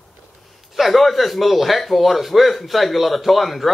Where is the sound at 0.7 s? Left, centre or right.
Centre.